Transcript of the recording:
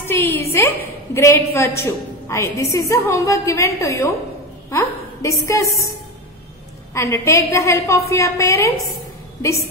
Is a great virtue. This is the homework given to you. Discuss and take the help of your parents.